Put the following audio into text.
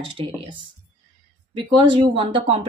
Sagittarius, because you won the competition.